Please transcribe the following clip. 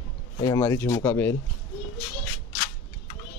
ये हमारी झुमका बेल।